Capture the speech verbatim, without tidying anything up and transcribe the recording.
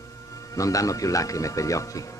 Non danno più lacrime quegli occhi.